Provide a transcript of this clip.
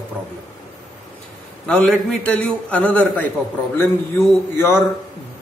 Problem. Now let me tell you another type of problem. Your